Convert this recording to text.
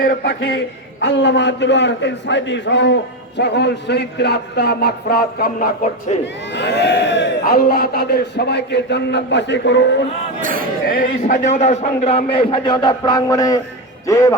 পাখি আল্লামা দেলোয়ার হোসেন সাঈদী সহ সকল শহীদদের আত্মা মাগফিরাত কামনা করছে। আল্লাহ তাদের সবাইকে জান্নাতবাসী করুন। এই স্বাধীনতা সংগ্রাম, এই স্বাধীনতা প্রাঙ্গণে যে।